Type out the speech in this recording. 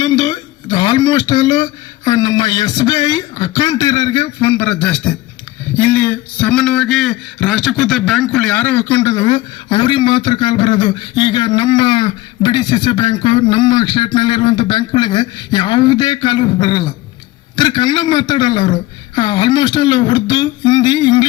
ಇನ್ನೊಂದು, almost all ನಮ್ಮ SBI account ಇರೋರಿಗೆ ಫೋನ್ ಬರೋದು ಜಾಸ್ತಿ. ಇಲ್ಲಿ ಸಾಮಾನ್ಯವಾಗಿ ರಾಷ್ಟ್ರೀಕೃತ ಬ್ಯಾಂಕ್ಗಳು ಯಾರೋ ಅಕೌಂಟ್ ಅದಾವೋ ಅವ್ರಿಗೆ ಮಾತ್ರ ಕಾಲ್ ಬರೋದು. ಈಗ ನಮ್ಮ BDCC bank, ನಮ್ಮ ಸ್ಟೇಟ್ನಲ್ಲಿರುವಂಥ ಬ್ಯಾಂಕ್ಗಳಿಗೆ ಯಾವುದೇ ಕಾಲು ಬರಲ್ಲ. ತಿರ್ಗಿ ಕನ್ನಡ ಮಾತಾಡಲ್ಲ ಅವರು. ಆಲ್ಮೋಸ್ಟ್ ಅಲ್ಲಿ ಉರ್ದು, ಹಿಂದಿ, ಇಂಗ್ಲೀಷ್.